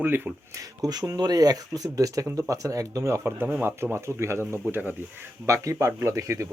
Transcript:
Fully full. খুব সুন্দর এই এক্সক্লুসিভ ড্রেসটা কিন্তু পাচ্ছেন একদমই অফার দামে মাত্র মাত্র 2090 টাকা দিয়ে। বাকি পার্টগুলো দেখিয়ে দেবো।